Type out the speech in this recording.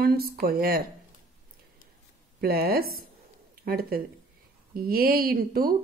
One square plus அடுத்தது A into.